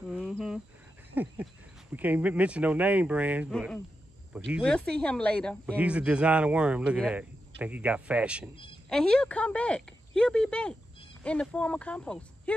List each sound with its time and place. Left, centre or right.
0.0 s cricket: centre
1.1 s speech: centre